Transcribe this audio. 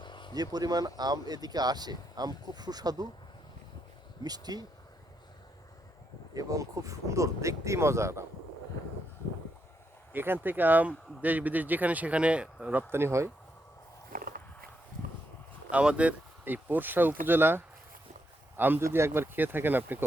যে পরিমাণ আম এদিকে আসে, আম খুব সুস্বাদু, মিষ্টি এবং খুব সুন্দর, দেখতেই মজার আম। এখান থেকে আম দেশ বিদেশ যেখানে সেখানে রপ্তানি হয়। আমাদের এই পোরশা উপজেলা আম যদি একবার খেয়ে থাকেন আপনি।